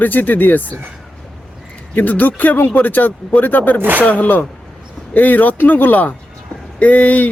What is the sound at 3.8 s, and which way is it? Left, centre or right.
Speech, right.